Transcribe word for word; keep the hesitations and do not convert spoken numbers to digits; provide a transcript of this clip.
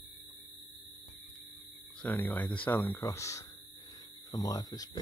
So anyway, the Southern Cross from my perspective.